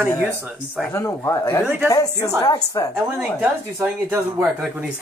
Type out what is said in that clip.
Kind of useless. Like, I don't know why. Like, he really doesn't do much. Drax fans. And when he does do something, it doesn't work. Like when he's